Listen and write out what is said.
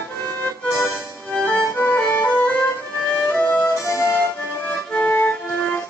(no speech)